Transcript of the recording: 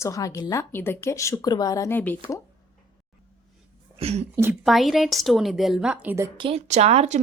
ಹಾಗಿಲ್ಲ, ಇದಕ್ಕೆ ಶುಕ್ರವಾರನೇ ಬೇಕು. ಈ ಪೈರೈಟ್ ಸ್ಟೋನ್ ಇದೆ ಅಲ್ವಾ, ಇದಕ್ಕೆ ಚಾರ್ಜ್.